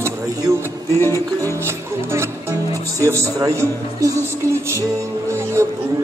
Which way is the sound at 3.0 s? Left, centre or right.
Right.